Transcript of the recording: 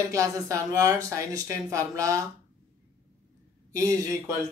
Classes onwards, Einstein formula E is equal.